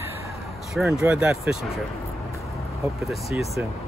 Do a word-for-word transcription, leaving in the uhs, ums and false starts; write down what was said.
Sure enjoyed that fishing trip. Hope to see you soon.